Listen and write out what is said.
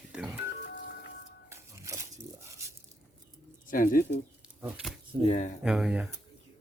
Gitu. Mantap jiwa. Jangan situ. Oh, sini. Ya. Oh ya.